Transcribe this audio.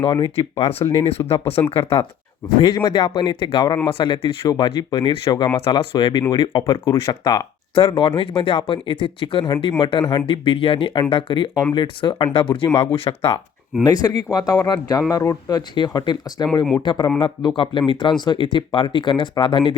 नॉनव्हेजची parcel नेणे सुद्धा पसंत करतात. व्हेजमध्ये आपण येथे गावरान मसाल्यातील शेवभाजी, पनीर, शेवगा मसाला, सोयाबीन वडी ऑफर करू शकता. तर नॉनव्हेजमध्ये आपण येथे चिकन हंडी, मटन हंडी, बिर्याणी, अंडा करी, ऑमलेटसह अंडा भुर्जी मागवू शकता. नैसर्गिक वातावरणात जालना रोड टच हे हॉटेल असल्यामुळे मोठ्या प्रमाणात लोक आपल्या मित्रांसह येथे पार्टी करण्यास प्राधान्य.